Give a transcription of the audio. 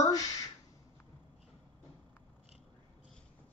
Hirsch.